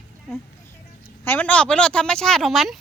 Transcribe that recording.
ให้มันออกไปโลดธรรมชาติของมัน